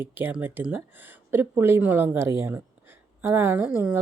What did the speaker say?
വയ്ക്കാൻ പറ്റുന്ന ഒരു പുളിമുളകും കറിയാണ്. അതാണ് നിങ്ങൾ.